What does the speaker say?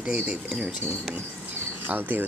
Day they've entertained me all day.